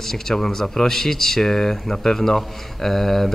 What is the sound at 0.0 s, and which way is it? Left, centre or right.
Speech, centre.